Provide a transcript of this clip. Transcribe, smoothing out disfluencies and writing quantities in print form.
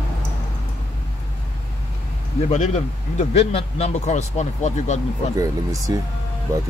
Yeah, but if the VIN number corresponds with what you got in front. Okay, let me see. Back.